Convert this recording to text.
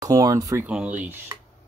Corn Freak on a Leash.